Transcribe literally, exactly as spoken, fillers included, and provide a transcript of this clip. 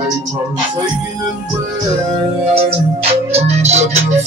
You probably taking this bread. I'm ducking.